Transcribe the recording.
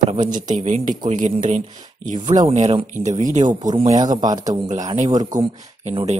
பிரபஞ்சத்தை வேண்டிக் கொள்கின்றேன். இவ்வளவு நேரம் இந்த வீடியோவை பொறுமையாக பார்த்த உங்கள் அனைவருக்கும் என்னுடைய